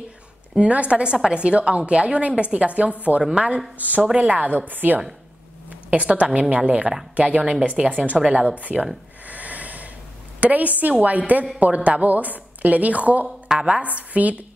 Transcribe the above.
No está desaparecido, aunque hay una investigación formal sobre la adopción. Esto también me alegra, que haya una investigación sobre la adopción. Tracy Whitehead, portavoz, le dijo a BuzzFeed.